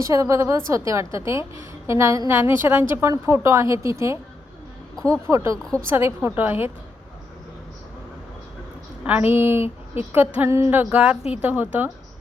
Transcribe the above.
ज्ञानेश्वरबरोबरच होते वाटतं ते. ते ज्ञानेश्वरांचे पण फोटो आहेत तिथे. खूप फोटो, खूप सारे फोटो आहेत. आणि इतकं थंडगार तिथं होतं.